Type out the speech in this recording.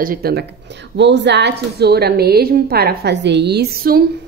Ajeitando aqui. Vou usar a tesoura mesmo para fazer isso.